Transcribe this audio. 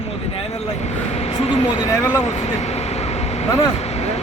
Medina আইবার লাই, শুধু Medina আইবার লাই ফরছি দে। না, না।